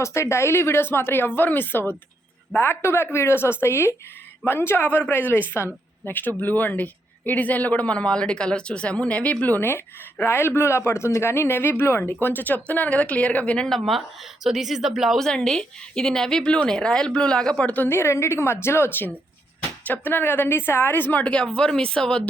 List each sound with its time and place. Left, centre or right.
0.0 s a woman's voice: left; by 15.3 s centre
15.3 s a woman's voice: centre
17.7 s a woman's voice: left; by 22.2 s centre